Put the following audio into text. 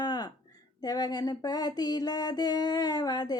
देवा गणपतीला देवा.